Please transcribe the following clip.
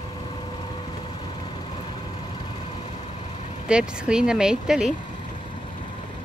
Dort das kleine Mädchen.